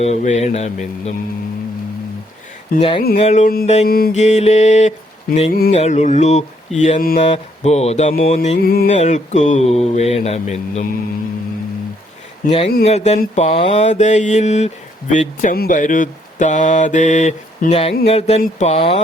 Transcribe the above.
വേണമെന്നും, ഞങ്ങളുണ്ടെങ്കിലേ നിങ്ങളുള്ളൂ എന്ന ബോധമോ നിങ്ങൾക്കു വേണമെന്നും, ഞങ്ങൾ തൻ പാതയിൽ വിഘ്നം വരുത്താതെ, ഞങ്ങൾ തൻ.